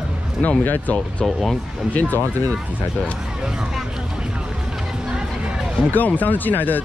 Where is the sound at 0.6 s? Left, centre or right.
Left.